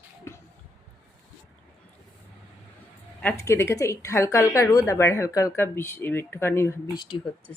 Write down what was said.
আজকে দেখেছে একটু হালকা হালকা রোদ, আবার হালকা হালকা একটুখানি বৃষ্টি হচ্ছে।